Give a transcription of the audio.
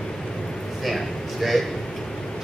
Stand. Stay.